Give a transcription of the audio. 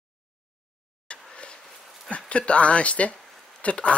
ちょっとあーんして。ちょっとあ。